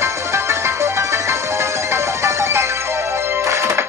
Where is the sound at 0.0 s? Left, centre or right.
Right.